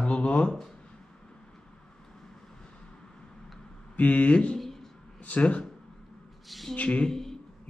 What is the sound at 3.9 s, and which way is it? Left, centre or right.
A man's voice, left.